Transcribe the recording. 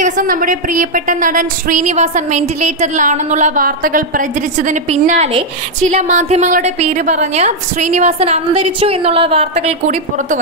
ദിവസം നമ്മുടെ പ്രിയപ്പെട്ട നടൻ ശ്രീനിവാസൻ വെന്റിലേറ്ററിലാണെന്നുള്ള വാർത്തകൾ പ്രചരിച്ചതിന് പിന്നാലെ ചില മാധ്യമങ്ങളുടെ പേര് പറഞ്ഞ് ശ്രീനിവാസൻ അന്തരിച്ചു എന്നുള്ള വാർത്തകൾ കൂടി പുറത്തു.